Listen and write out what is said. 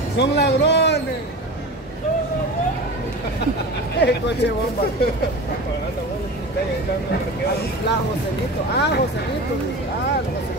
Son ladrones. El coche bomba. La Joselito. Ah, Joselito. Ah, Joselito.